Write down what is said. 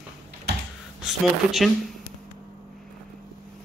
Small kitchen.